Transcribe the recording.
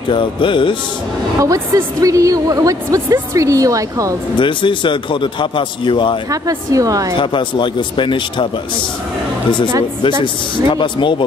This. Oh, what's this 3D? What's this 3D UI called? This is called the Tapas UI. Tapas UI. Tapas, like the Spanish tapas. This is Tapas Mobile.